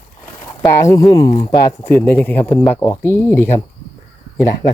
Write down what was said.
ปลาหึ่มๆปลาซื่นๆได้จังซี่ครับเพิ่นมักออกดีดีครับ นี่แหละ